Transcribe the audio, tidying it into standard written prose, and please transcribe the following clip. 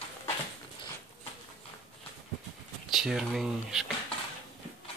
Чернышка.